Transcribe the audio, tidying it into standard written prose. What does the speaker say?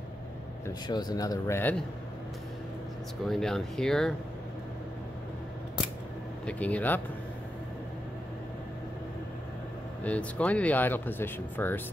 And it shows another red. So it's going down here, picking it up. And it's going to the idle position first.